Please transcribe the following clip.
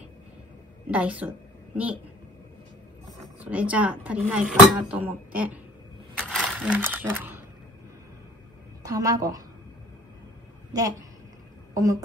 ライスに、それじゃあ足りないかなと思って、よいしょ。卵でお迎